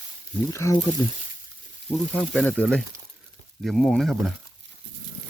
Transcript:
หิวเท้าครับนี่ มาดูทางเป็นเตือนเลย เหลี่ยมมองนะครับนะ